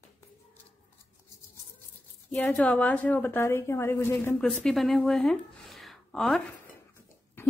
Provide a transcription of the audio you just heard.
यह जो आवाज़ है वो बता रही है कि हमारे गुजिया एकदम क्रिस्पी बने हुए हैं। और।